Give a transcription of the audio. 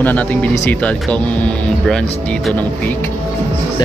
Una nating binisita itong branch dito ng Peak.